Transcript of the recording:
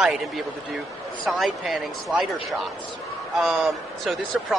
And be able to do side panning slider shots. So this is a